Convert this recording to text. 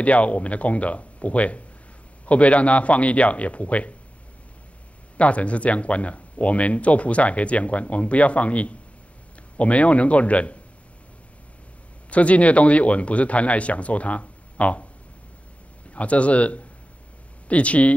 掉我们的功德？不会。会不会让它放逸掉？也不会。大乘是这样观的，我们做菩萨也可以这样观。我们不要放逸，我们又能够忍。吃进去的东西，我们不是贪爱享受它啊。好，这是第七。